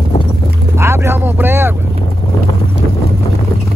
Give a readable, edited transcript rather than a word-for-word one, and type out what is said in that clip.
Abre, Ramon, pra égua.